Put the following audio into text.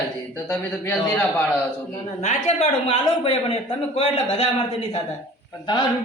તો તમે તો પહેલથી ના પાડો છો. ના ના, ના છે પાડું, હું આલો પડે, પણ તમે કોઈ એટલે બધા અમારથી નહીં થતા. પણ તમારે.